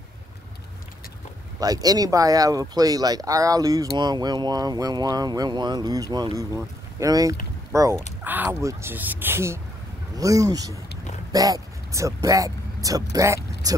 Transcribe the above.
Like anybody I ever played, like I lose one, win one, win one, win one, lose one, lose one. You know what I mean? Bro, I would just keep losing back to back to back to